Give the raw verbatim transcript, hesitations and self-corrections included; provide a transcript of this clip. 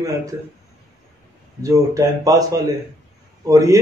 में आते हैं, जो टाइम पास वाले हैं। और ये।